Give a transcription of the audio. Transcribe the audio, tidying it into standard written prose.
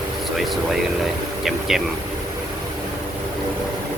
สวยๆกันเลยแจ่มๆ